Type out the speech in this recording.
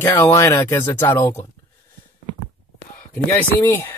Carolina because it's at Oakland. Can you guys see me?